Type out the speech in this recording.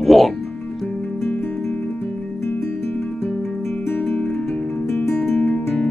1.